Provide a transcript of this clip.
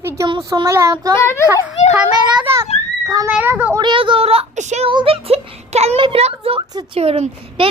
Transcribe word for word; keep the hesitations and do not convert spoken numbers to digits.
Videomun sonuna gelmek zorunda. Ka- kamerada kamera da oraya doğru şey olduğu için kendimi biraz zor tutuyorum. Ve